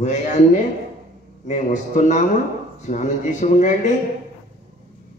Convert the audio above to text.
ఉదయాన్నే మేము వస్తున్నాము, స్నానం చేసి ఉండండి.